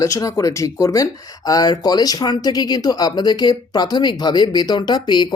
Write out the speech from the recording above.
আলোচনা করে ঠিক করবেন। আর কলেজ ফান্ড থেকে কিন্তু আপনাদেরকে প্রাথমিকভাবে বেতনটা পে।